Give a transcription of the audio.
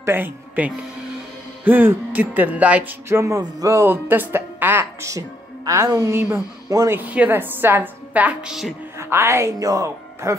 Bang, bang. Who did the lights, drummer roll, that's the action. I don't even want to hear that satisfaction. I know.